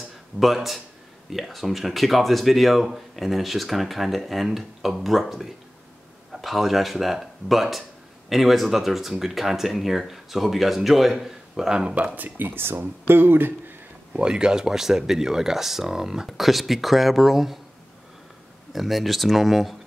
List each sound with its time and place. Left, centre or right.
0.4 s speech: centre; by 12.2 s right
12.2 s speech: right
14.1 s speech: centre
18.7 s speech: centre